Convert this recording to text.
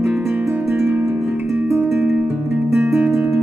(no speech)